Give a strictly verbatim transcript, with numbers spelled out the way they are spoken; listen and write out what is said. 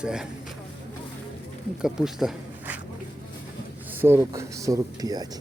Це. Ну, капуста сорок сорок п'ять.